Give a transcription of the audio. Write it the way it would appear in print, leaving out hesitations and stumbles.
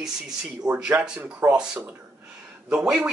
JCC, or Jackson Cross Cylinder. The way we